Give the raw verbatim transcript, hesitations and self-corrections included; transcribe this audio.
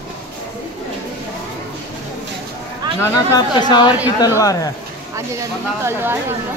नाना साहब पेशावर की तलवार है। আগেকার দিনের তলোয়ার এগুলো।